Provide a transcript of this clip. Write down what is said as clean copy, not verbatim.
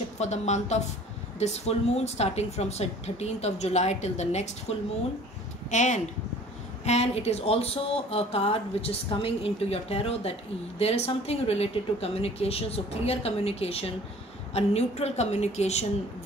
For the month of this full moon, starting from 13th of July till the next full moon. And it is also a card which is coming into your tarot that there is something related to communication. So clear communication, a neutral communication.